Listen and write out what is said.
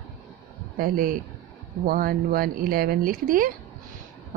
पहले 1 1 11 लिख दिए।